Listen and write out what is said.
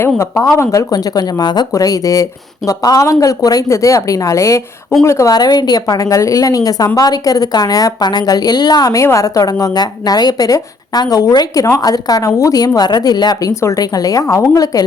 உங்கள் பாவங்கள் கொஞ்சம் கொஞ்சமாக குறையுது. உங்கள் பாவங்கள் குறைந்தது அப்படின்னாலே உங்களுக்கு வர வேண்டிய பணங்கள் இல்லை நீங்கள் சம்பாதிக்கிறதுக்கான பணங்கள் எல்லாமே வர தொடங்குங்க. நிறைய பேர் நாங்கள் உழைக்கிறோம், அதற்கான ஊதியம் வர்றதில்லை அப்படின்னு சொல்கிறீங்க இல்லையா? அவங்களுக்கு.